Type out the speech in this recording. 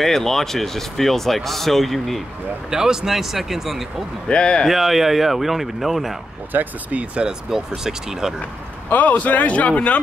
Way it launches just feels like so unique. Yeah. That was 9 seconds on the old one. Yeah. Yeah. We don't even know now. Well, Texas Speed said it's built for 1600. Oh, so now he's dropping numbers.